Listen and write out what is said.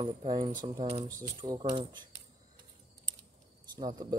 Of a pain sometimes, this Torquewrench. It's not the best.